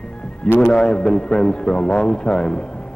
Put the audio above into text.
You and I have been friends for a long time.